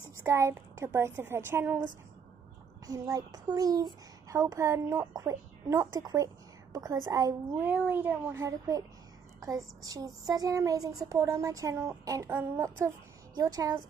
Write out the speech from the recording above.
Subscribe to both of her channels, and like, please help her not to quit, because I really don't want her to quit, because she's such an amazing support on my channel and on lots of your channels.